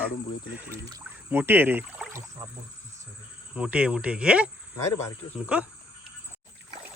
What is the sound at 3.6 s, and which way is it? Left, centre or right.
Speech, centre.